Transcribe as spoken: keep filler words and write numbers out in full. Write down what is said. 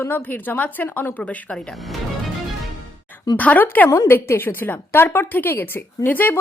জন্য ভিড় জমাচ্ছেন অনুপ্রবেশকারীরা। ভারত কেমন দেখতে এসেছিলাম, তারপর থেকে গেছি। নিজেই।